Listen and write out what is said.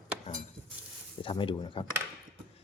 จะทำให้ดูนะครับ